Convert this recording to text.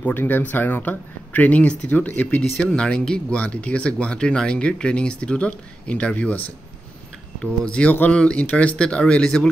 Reporting time 9:30, training institute APDCL, Narengi, Guwahati. ঠিক আছে, গুৱাহাটীৰ নাৰেংগীৰ ট্ৰেইনিং ইনষ্টিটিউটত ইণ্টাৰভিউ আছে। তো যিসকল ইণ্টাৰেষ্টেড আৰু এলিজিবল।